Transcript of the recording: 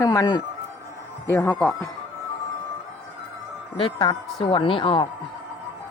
หื้อมัน เดี๋ยวเฮาก็ได้ตัดส่วนนี้ออก